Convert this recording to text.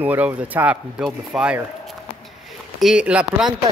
Wood over the top and build the fire. Y la planta.